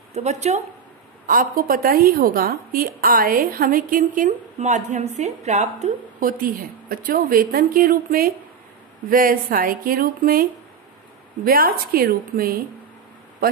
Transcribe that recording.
तो बच्चों, आपको पता ही होगा कि आय हमें किन किन माध्यम से प्राप्त होती है। बच्चों, वेतन के रूप में, व्यवसाय के रूप में, ब्याज के रूप में,